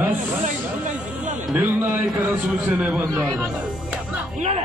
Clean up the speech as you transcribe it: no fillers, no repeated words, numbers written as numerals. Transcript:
ನಿರ್ಣಾಯಕರ ಸೂಚನೆ ಬಂದಾಗ.